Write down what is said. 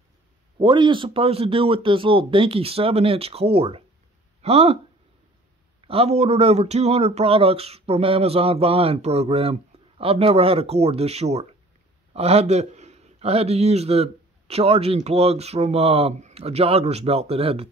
What are you supposed to do with this little dinky 7-inch cord? Huh? I've ordered over 200 products from Amazon Vine program. I've never had a cord this short. I had to use the charging plugs from a jogger's belt that had the